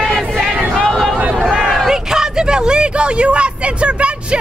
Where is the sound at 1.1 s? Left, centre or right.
Centre.